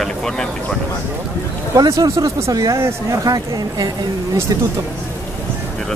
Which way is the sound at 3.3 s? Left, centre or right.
Right.